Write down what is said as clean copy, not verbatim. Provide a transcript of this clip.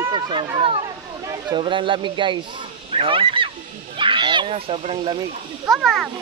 Ito sobrang lamig, guys. Oh. Ayun, sobrang lamig.